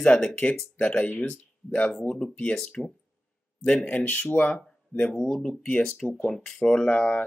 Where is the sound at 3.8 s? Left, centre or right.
Left.